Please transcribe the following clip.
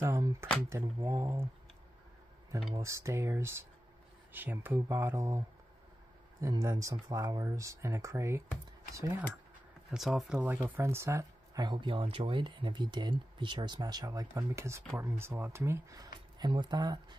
Some printed wall, then a little stairs, shampoo bottle, and then some flowers and a crate. So yeah, that's all for the LEGO Friends set. I hope you all enjoyed, and if you did, be sure to smash that like button because support means a lot to me. And with that,